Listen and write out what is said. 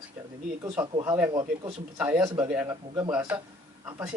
Jadi itu suatu hal yang waktu itu saya sebagai anak muda merasa apa sih.